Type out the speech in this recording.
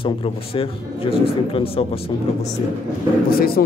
Para você, Jesus tem um plano de salvação para você. Vocês são